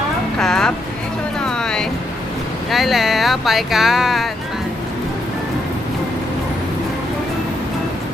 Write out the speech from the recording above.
ครับให้โชว์หน่อย ได้แล้วไปกันไป